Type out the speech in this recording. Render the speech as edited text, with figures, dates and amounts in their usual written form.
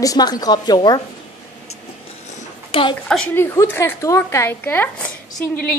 Dit is maar een grapje hoor. Kijk, als jullie goed rechtdoor kijken, zien jullie.